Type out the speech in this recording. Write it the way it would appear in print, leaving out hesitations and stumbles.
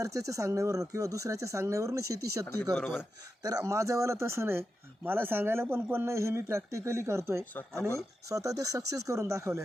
घरच्याच्या सांगण्यावरून किंवा दुसऱ्याच्या सांगण्यावरून शेती शेती करतोय. तर माझ्यावाला तसं नाही, मला सांगायला पण कोण नाही, हे मी प्रॅक्टिकली करतोय आणि स्वतः ते सक्सेस करून दाखवले.